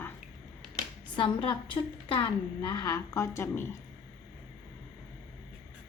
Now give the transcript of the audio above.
สำหรับชุดกันนะคะก็จะมี